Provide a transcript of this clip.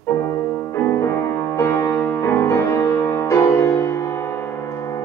(no speech)